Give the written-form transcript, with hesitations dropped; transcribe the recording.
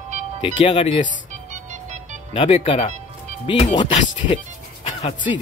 出来上がりです。鍋から瓶を出して熱い。